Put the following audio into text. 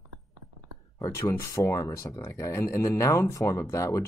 Or to inform or something like that. And the noun form of that would